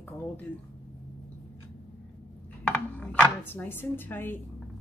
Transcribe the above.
Golden. Okay, make sure it's nice and tight.